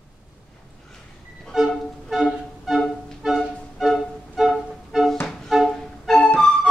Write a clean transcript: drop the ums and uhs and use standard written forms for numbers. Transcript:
(no speech)